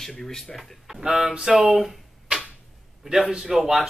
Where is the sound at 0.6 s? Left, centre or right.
Centre.